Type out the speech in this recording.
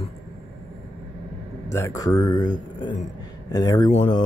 That crew and every one of